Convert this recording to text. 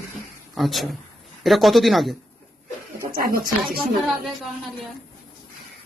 আচ্ছা, এটা কতদিন আগে? এটা 4 বছর আছে। 4 বছর আগে গয়না লিয়া।